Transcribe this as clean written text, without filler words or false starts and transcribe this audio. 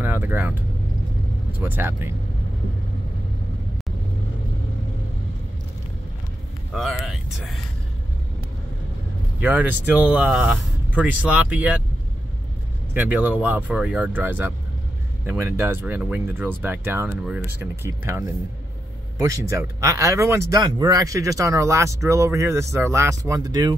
Out of the ground is what's happening. All right. Yard is still pretty sloppy yet. It's gonna be a little while before our yard dries up. Then when it does, we're gonna wing the drills back down and we're just gonna keep pounding bushings out. Everyone's done. We're actually just on our last drill over here. This is our last one to do.